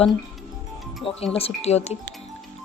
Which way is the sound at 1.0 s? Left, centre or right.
Left.